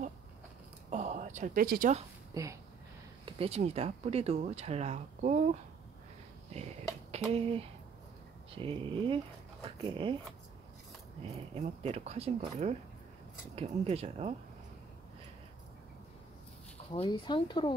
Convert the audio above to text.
잘 빼지죠? 네, 이렇게 빼집니다. 뿌리도 잘 나왔고, 네, 이렇게 제일 크게, 네, 애목대로 커진 거를 이렇게 옮겨줘요. 거의 상토로.